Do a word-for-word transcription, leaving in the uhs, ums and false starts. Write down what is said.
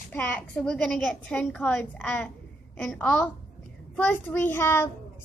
Pack, so we're gonna get ten cards at, in all. First we have